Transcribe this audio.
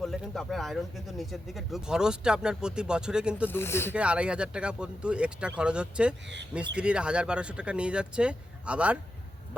করলে কিন্তু আপনার আয়রন কিন্তু নিচের দিকে ঢুক। খরচটা আপনার প্রতি বছরে কিন্তু 2 থেকে 2,500 টাকা পর্যন্ত এক্সট্রা খরচ হচ্ছে। মিস্ত্রির 1000-1200 টাকা নিয়ে যাচ্ছে, আবার।